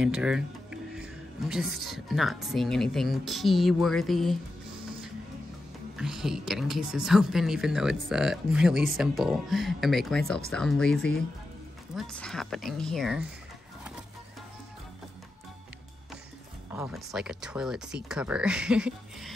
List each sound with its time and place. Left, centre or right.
0.0 s music: centre
1.5 s speech: centre
5.9 s speech: centre
16.7 s speech: centre